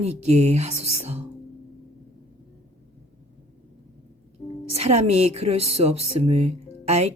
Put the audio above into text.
있게 하소서. 사람이 그럴 수 없음을.